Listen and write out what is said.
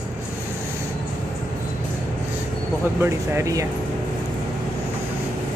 बहुत बड़ी फेरी है।